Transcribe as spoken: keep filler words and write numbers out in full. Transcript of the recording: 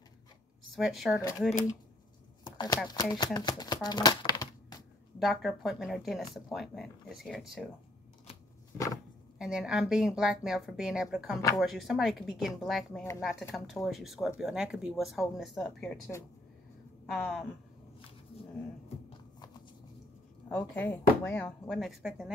Sweatshirt or hoodie. Clarify patience with karma. Doctor appointment or dentist appointment is here too. And then I'm being blackmailed for being able to come towards you. Somebody could be getting blackmailed not to come towards you, Scorpio. And that could be what's holding this up here too. Um, okay, well, wasn't expecting that.